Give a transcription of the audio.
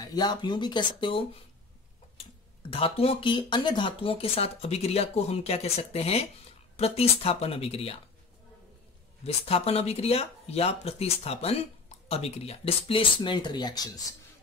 या आप यूं भी कह सकते हो धातुओं की अन्य धातुओं के साथ अभिक्रिया को हम क्या कह सकते हैं? प्रतिस्थापन अभिक्रिया, विस्थापन अभिक्रिया या प्रतिस्थापन अभिक्रिया, डिस्प्लेसमेंट रिएक्शंस।